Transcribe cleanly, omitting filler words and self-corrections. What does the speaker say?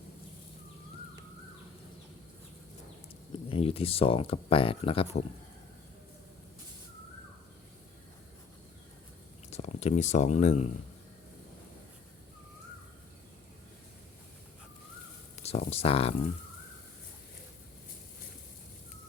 อยู่ที่ 2 กับ 8 นะครับผม 2 จะมี 2 1 2 3